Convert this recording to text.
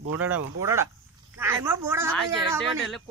ବୋଡ଼ାଟା। ବୋଡ଼ାଟା। ନାଇଁ ମ, ବୋଡା।